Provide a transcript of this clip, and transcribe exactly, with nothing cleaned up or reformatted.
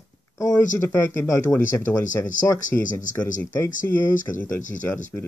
Or is it the fact that nine twenty-seven twenty-seven sucks, he isn't as good as he thinks he is, because he thinks he's the undisputed